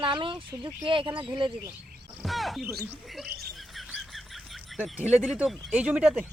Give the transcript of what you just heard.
আমি সুযোগ পেয়ে এখানে ঢেলে দিলাম। তো ঢেলে দিলি তো এই জমিটাতে?